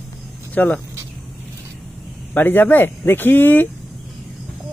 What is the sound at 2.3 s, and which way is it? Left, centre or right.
Speech, left.